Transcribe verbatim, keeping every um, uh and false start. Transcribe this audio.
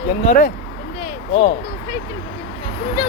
옛날에? 근데 어. 지금도 살찐 보면 다 흔적.